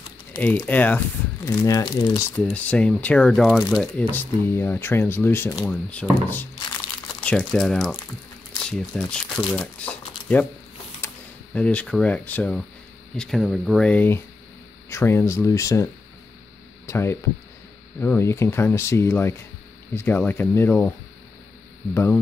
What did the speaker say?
AF, and that is the same Terrordog, but it's the translucent one. So let's check that out, see if that's correct. Yep, that is correct. So he's kind of a gray translucent type. Oh, you can kind of see like he's got like a middle bone.